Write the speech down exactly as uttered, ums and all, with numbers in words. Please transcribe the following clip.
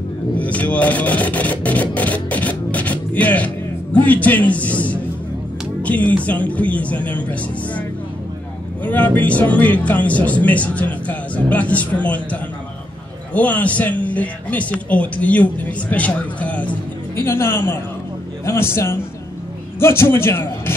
You see what I want? Yeah. Greetings, kings and queens and empresses. Well, I bring some real conscious message in the cause of Black History Month, and we want to send the message out to the youth, especially because it's not normal. You understand? Go to my general.